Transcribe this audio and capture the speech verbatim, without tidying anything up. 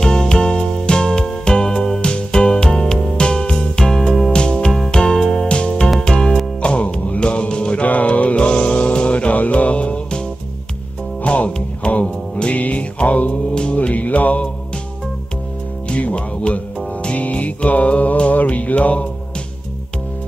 Oh Lord, oh Lord, oh Lord, holy, holy, holy Lord, you are worthy, glory, Lord.